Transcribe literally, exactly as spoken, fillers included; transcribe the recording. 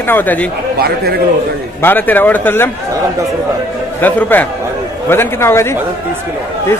कितना होता है जी? बारह तेरह किलो होता है जी। बारह तेरह। और सलजम? सलजम दस रुपए। दस रुपए। वजन कितना होगा जी? वजन तीस किलो। तीस।